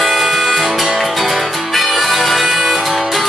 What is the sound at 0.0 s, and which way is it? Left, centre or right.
Music, centre.